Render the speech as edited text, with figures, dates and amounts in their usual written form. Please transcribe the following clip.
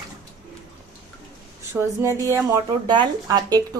সজনে দিয়ে মটর ডাল আর একটু।